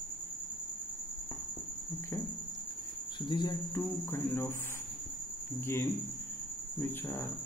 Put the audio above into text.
Okay, so these are two kind of gain which are